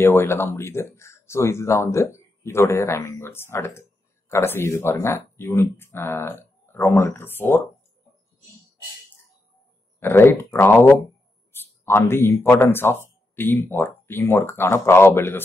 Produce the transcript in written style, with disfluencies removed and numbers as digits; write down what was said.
ஏஒயில் தான் முடியுது. ஸோ இதுதான் வந்து இதோடைய ரைமிங் வேர்ட்ஸ். அடுத்து கடைசி இது பாருங்க, unit Roman letter 4, write proverb on the importance of team work. Team ஒர்க்குக்கான proverb எழுத.